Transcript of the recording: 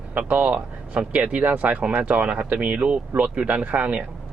แล้วก็สังเกตที่ด้านซ้ายของหน้าจอนะครับ จะมีรูปรถอยู่ด้านข้างเนี่ย